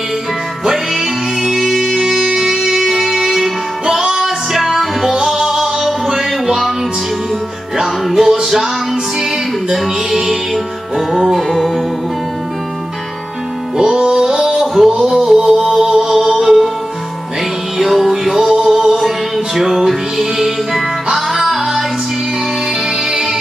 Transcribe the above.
回忆。我想我会忘记让我伤心的你。哦哦，没有永久的爱情。